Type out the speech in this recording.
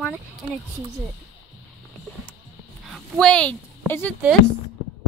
One and a Cheez-It. Wait, is it this?